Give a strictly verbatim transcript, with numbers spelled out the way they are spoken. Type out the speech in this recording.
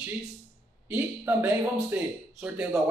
X. E também vamos ter sorteio da